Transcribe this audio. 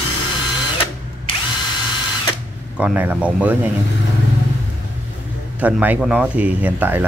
Con này là mẫu mới nha anh em. Thân máy của nó thì hiện tại là.